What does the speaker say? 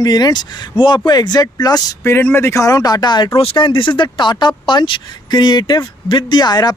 Variants वो आपको exact plus variant में दिखा रहा हूँ टाटा अल्ट्रोज़ का। And this is the Tata Punch Creative with the Aira.